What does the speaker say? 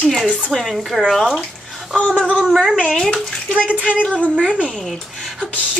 You swimming girl. Oh, my little mermaid. You're like a tiny little mermaid. How cute.